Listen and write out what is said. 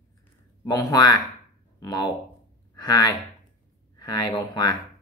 Bông hoa 1 2, 2 bông hoa.